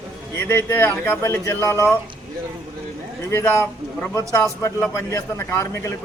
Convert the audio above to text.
ఏదైతే అనకాపల్లి జిల్లాలో వివిధ ప్రభుత్వ హాస్పిటల్లో పనిచేస్తున్న కార్మికులకు.